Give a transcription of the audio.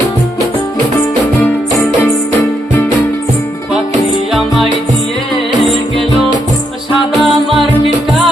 পাখি আমায় দিয়ে গেল সাদা মার্কিন।